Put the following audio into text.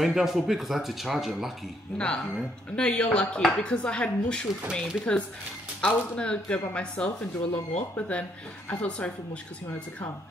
Went down for a bit because I had to charge it. Lucky. You're lucky, man. No, you're lucky because I had Mush with me because I was going to go by myself and do a long walk, but then I felt sorry for Mush because he wanted to come.